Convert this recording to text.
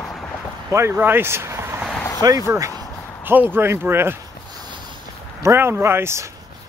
White rice, favor whole grain bread. Brown rice.